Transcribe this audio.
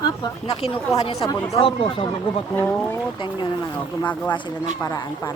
Na kinukuha niyo sa bundok? Opo, sa gubat na. Oo, oh, tingnan nyo naman. Oh, gumagawa sila ng paraan para